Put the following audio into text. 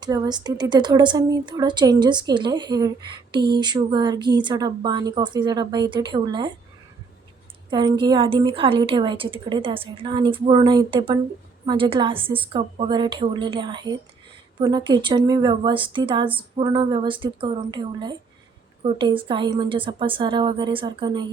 व्यवस्थित इथे थोडंसं मी थोडं चेंजेस केले. हे टी, शुगर, घीचा डब्बा आणि कॉफीचा डब्बा इथे ठेवला आहे, कारण की आधी मी खाली ठेवायचे तिकडे त्या साईडला. आणि पूर्ण इथे पण माझे ग्लासेस, कप वगैरे ठेवलेले आहेत. पूर्ण किचन मी व्यवस्थित आज पूर्ण व्यवस्थित करून ठेवलं आहे. कुठेच काही म्हणजे असा पसारा वगैरे सारखं नाही.